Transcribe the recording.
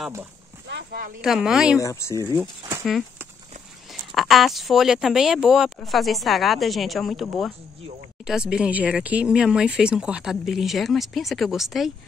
Tamanho. Eu levo pra você, viu? As folhas também é boa pra fazer salada, gente, é muito boa. Então, as berinjelas aqui, minha mãe fez um cortado de berinjela, mas pensa que eu gostei.